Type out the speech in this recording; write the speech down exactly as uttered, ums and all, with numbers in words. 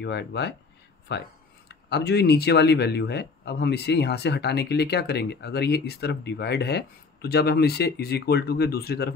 Divide by five. अब जो ये नीचे वाली वैल्यू है, अब हम इसे यहाँ से हटाने के लिए क्या करेंगे, अगर ये इस तरफ डिवाइड है तो जब हम इसे is equal to के दूसरी तरफ।